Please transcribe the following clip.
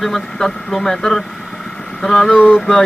Cuma sekitar 10 meter, terlalu bahaya.